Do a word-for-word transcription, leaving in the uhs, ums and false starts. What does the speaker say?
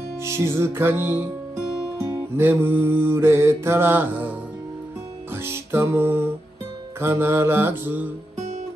静かに眠れたら明日も必ず。